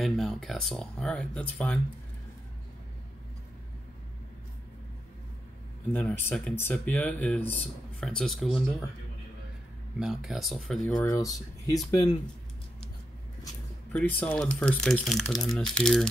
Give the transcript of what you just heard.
And Mountcastle. All right, that's fine. And then our second sepia is Francisco Lindor. Mountcastle for the Orioles. He's been pretty solid first baseman for them this year.